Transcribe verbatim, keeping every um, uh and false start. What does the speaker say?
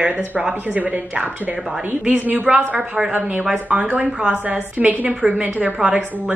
This bra because it would adapt to their body. These new bras are part of Neiwai's ongoing process to make an improvement to their products.